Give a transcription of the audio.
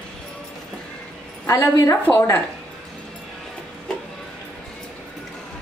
Aloe vera powder.